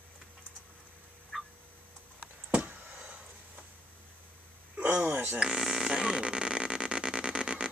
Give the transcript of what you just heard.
Oh, there's a thing.